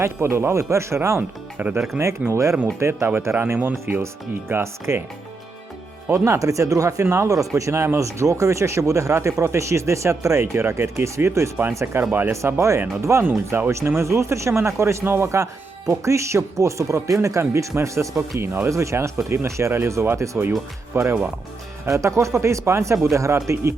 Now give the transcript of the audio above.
Подолали перший раунд. Редеркнек, Мюллер, Муте та ветерани Монфілс і Гаске. 1/32 фіналу розпочинаємо з Джоковича, що буде грати проти 63-ї ракетки світу іспанця Карбаліса Баено. 2-0 за очними зустрічами на користь Новака. Поки що по супротивникам більш-менш все спокійно, але, звичайно ж, потрібно ще реалізувати свою перевагу. Також проти іспанця буде грати і